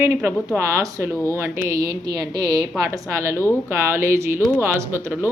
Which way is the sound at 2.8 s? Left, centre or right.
Right.